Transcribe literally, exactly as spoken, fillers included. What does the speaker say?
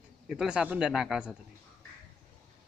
Itu satu ndak nakal satu nih.